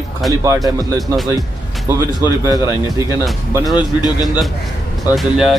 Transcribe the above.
खाली पार्ट है, मतलब इतना सही, तो फिर इसको रिपेयर कराएंगे, ठीक है ना। बने रहो इस वीडियो के अंदर, पता चल जाएगा।